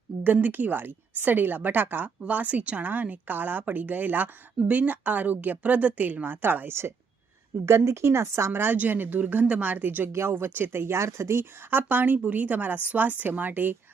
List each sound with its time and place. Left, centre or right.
0.3 s a woman's voice: right
7.6 s a woman's voice: right
8.7 s a woman's voice: right
10.1 s a woman's voice: right
10.3 s a woman's voice: right